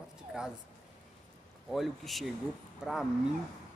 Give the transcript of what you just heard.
De casa. Olha o que chegou pra mim.